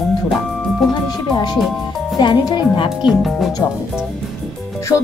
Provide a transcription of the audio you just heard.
বন্ধুরা। উপহার হিসেবে আসে স্যানিটারি ন্যাপকিন ও চকলেট।